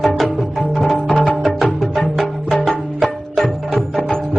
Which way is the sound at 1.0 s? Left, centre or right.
Left.